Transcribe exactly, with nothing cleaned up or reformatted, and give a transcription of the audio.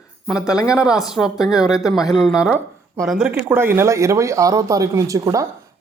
మన తెలంగాణ రాష్ట్ర వ్యాప్తంగా ఎవరైతే మహిళలు ఉన్నారో వారందరికీ కూడా ఈ నెల ఇరవై ఆరో తారీఖు నుంచి కూడా.